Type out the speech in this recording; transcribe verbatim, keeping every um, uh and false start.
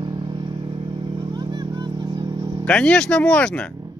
Конечно, можно.